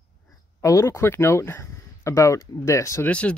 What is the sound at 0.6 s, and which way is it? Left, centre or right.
Speech, left.